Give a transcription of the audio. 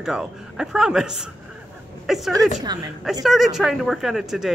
Ago. I promise. I started trying to work on it today.